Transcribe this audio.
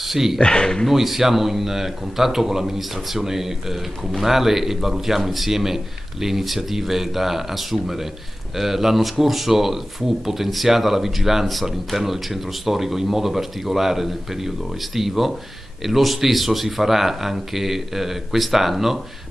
Sì, noi siamo in contatto con l'amministrazione comunale e valutiamo insieme le iniziative da assumere. L'anno scorso fu potenziata la vigilanza all'interno del centro storico, in modo particolare nel periodo estivo, e lo stesso si farà anche quest'anno.